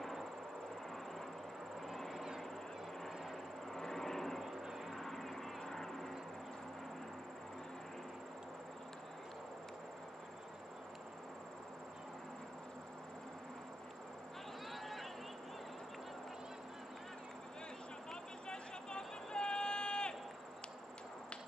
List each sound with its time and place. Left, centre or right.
1.8 s vehicle: centre
14.7 s a sound: centre
18.5 s vehicle: centre